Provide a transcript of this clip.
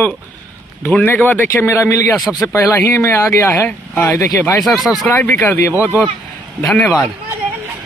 ढूंढने के बाद देखिए मेरा मिल गया, सबसे पहला ही में आ गया है। हाँ देखिए भाई साहब सब्सक्राइब भी कर दिए, बहुत बहुत धन्यवाद।